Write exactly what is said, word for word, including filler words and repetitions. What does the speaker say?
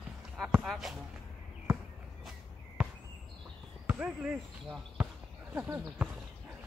Acht, acht. Wirklich? Ja.